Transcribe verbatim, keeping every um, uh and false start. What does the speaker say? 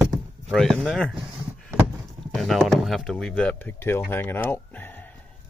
Right in there. And now I don't have to leave that pigtail hanging out.